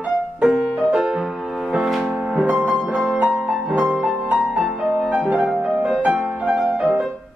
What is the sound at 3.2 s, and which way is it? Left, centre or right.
Music, centre.